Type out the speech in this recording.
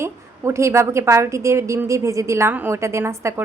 উঠেই বাবুকে পাউরুটি দিয়ে ডিম দিয়ে ভেজে দিলাম, ওইটা দিয়ে নাস্তা।